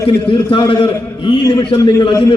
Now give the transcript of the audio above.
തീർത്ഥാടകർ ഈ നിമിഷം നിങ്ങൾ അജ്മീർ.